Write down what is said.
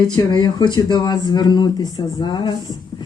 Вечора. Я хочу до вас звернутися зараз.